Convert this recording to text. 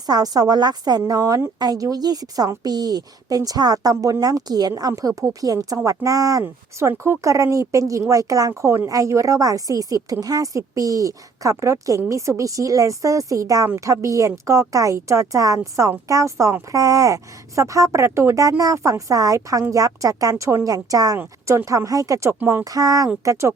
สาวสวรักษ์แสนน้อน อายุ 22 ปี เป็นชาวตำบลน้ำเกียน อำเภอภูเพียง จังหวัดน่าน ส่วนคู่กรณีเป็นหญิงวัยกลางคน อายุระหว่าง 40-50 ปี ขับรถเก๋งมิตซูบิชิแลนเซอร์สีดำ ทะเบียนกไก่จจาน 292 แพร่ สภาพประตูด้านหน้าฝั่งซ้ายพังยับจากการชนอย่างจัง จนทำให้กระจกมองข้าง กระจก